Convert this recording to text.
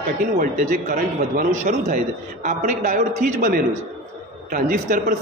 Cut in વોલ્ટેજે current વધવાનું શરૂ થાય છે. આ પણ એક ડાયોડથી જ બનેલું છે. ટ્રાન્ઝિસ્ટર પર.